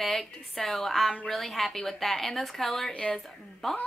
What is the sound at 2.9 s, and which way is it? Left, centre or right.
Speech, centre.